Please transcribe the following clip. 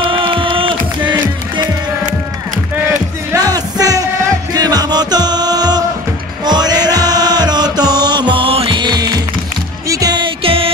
信じて知らせ熊本、俺らの共に行け行け。